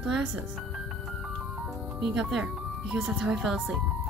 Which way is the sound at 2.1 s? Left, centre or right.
Centre.